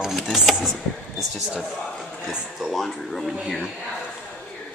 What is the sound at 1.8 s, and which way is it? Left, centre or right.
Music, centre.